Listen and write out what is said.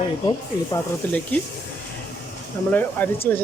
ഇപ്പം ഈ പാത്രത്തിലേക്ക് നമ്മൾ അരിച്ച് വെച്ച.